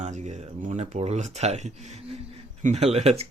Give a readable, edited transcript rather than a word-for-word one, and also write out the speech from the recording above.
আজকে মনে পড়লো তাই, নাহলে আজকে।